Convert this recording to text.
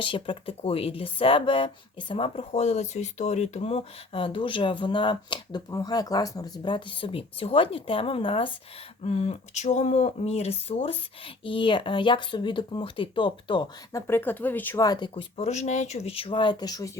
Я практикую і для себе, і сама проходила цю історію, тому дуже вона допомагає класно розібратись собі. Сьогодні тема в нас в чому мій ресурс і як собі допомогти. Тобто, наприклад, ви відчуваєте якусь порожнечу, відчуваєте щось.